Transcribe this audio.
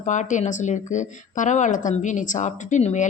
பாட்டி என்ன சொல்லியிருக்கு, பரவாயில்ல தம்பி, நீ சாப்பிட்டுட்டு நீ வேலை.